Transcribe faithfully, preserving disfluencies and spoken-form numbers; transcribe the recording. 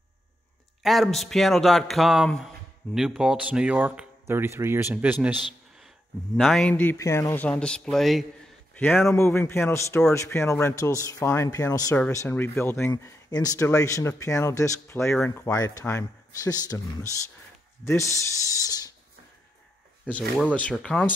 Adams Piano dot com, New Paltz, New York, thirty-three years in business, ninety pianos on display, piano moving, piano storage, piano rentals, fine piano service and rebuilding, installation of piano disc player and quiet time systems. This is a Wurlitzer console.